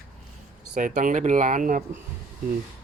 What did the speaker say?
ใส่ตังค์ได้เป็นล้านนะครับ